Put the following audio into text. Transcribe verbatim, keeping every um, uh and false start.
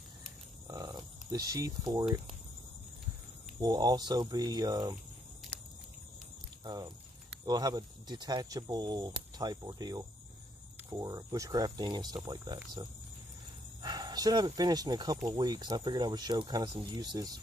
Uh, the sheath for it will also be, um, um, it will have a detachable type ordeal for bushcrafting and stuff like that. So I should have it finished in a couple of weeks. I figured I would show kind of some uses.